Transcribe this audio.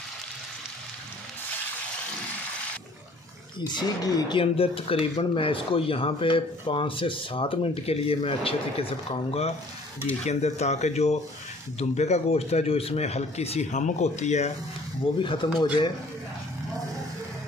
इसी घी के अंदर तकरीबन मैं इसको यहाँ पे 5 से 7 मिनट के लिए मैं अच्छे तरीके से पकाऊंगा घी के अंदर, ताकि जो दुम्बे का गोश्त है जो इसमें हल्की सी हमक होती है वो भी ख़त्म हो जाए।